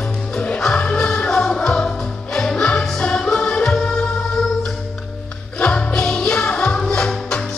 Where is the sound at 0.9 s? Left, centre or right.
Left.